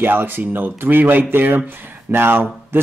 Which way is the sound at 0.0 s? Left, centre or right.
Right.